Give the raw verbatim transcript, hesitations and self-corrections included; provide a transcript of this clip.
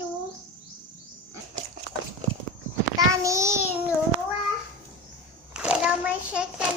ตอนนี้หนูว่า เรามาเช็คกัน